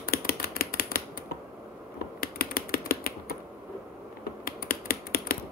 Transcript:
(no speech)